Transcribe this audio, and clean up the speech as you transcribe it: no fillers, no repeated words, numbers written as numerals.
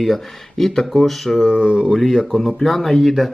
І також олія конопляна їде.